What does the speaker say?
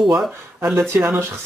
التي أنا شخصيا.